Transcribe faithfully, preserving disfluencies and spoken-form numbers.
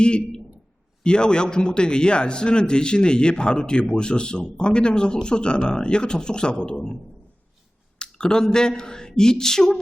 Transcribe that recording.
이 얘하고 얘하고 중복되니까 얘 안 쓰는 대신에 얘 바로 뒤에 뭘 썼어? 관계대명사 who 썼잖아. 얘가 접속사거든. 그런데 each of.